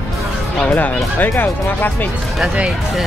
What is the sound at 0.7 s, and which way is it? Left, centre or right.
Speech, left.